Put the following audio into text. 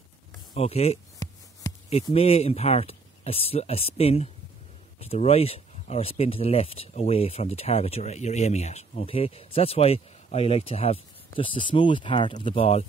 Okay, it may impart a spin to the right or a spin to the left away from the target you're aiming at. Okay, so that's why I like to have just the smooth part of the ball.